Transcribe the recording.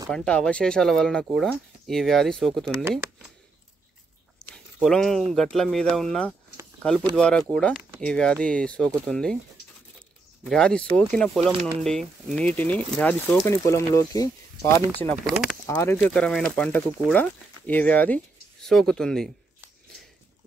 పంట అవశేషాల వలన కూడా ఈ వ్యాధి సోకుతుంది. పొలం గట్ల మీద ఉన్న కలుపు ద్వారా కూడా ఈ వ్యాధి సోకుతుంది. వ్యాధి సోకిన పొలం నుండి నీటిని వ్యాధి సోకని పొలంలోకి పారించినప్పుడు ఆరోగ్యకరమైన పంటకు కూడా ఈ వ్యాధి సోకుతుంది.